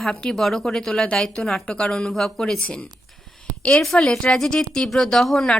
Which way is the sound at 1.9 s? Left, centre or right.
Centre.